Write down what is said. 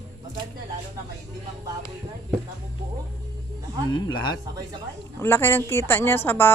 Maganda, lalo na may limang baboy ka, benta mo buo. Lahat. Lahat. Sabay-sabay. Ang laki ng kita niya sa